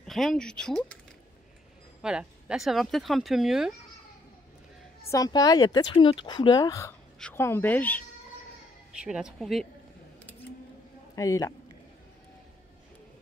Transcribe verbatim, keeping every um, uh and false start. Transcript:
Rien du tout. Voilà, là ça va peut-être un peu mieux. Sympa, il y a peut-être une autre couleur, je crois en beige. Je vais la trouver. Elle est là.